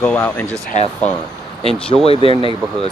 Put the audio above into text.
Go out and just have fun. Enjoy their neighborhood.